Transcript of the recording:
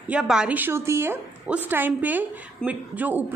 या बारिश होती है, उस टाइम पे जो।